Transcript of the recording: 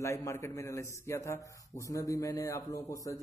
Live market में analysis किया था, उसमें भी मैंने आप लोगों को।